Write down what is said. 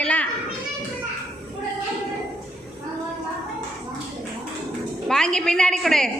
எல்லாம் வாங்கி பின்னாடி கொடு.